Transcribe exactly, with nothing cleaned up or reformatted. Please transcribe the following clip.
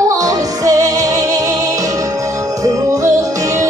Wanna say, full of